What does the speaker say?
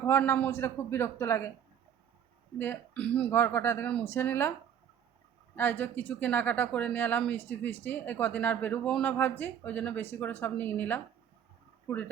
ঘর না মুছলে খুব বিরক্ত লাগে। দিয়ে ঘর কটা থেকে মুছে নিলাম। আর যে কিছু কেনাকাটা করে নিয়ে এলাম, মিষ্টি ফিষ্টি। এই কদিন আর বেরোবও না ভাবছি, ওই জন্য বেশি করে সব নিয়ে নিলাম। 20।